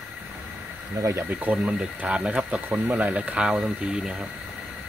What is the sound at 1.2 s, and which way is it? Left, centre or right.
Speech, right.